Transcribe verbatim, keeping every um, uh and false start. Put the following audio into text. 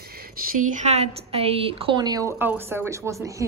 She had a corneal ulcer which wasn't healed.